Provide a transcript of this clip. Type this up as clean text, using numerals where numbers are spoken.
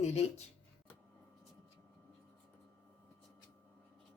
Yönelik.